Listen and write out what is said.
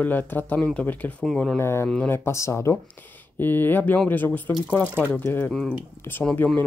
Il trattamento perché il fungo non è passato e abbiamo preso questo piccolo acquario che sono più o meno